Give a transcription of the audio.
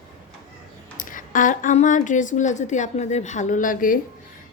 আর আমার ড্রেসগুলো যদি আপনাদের ভালো লাগে।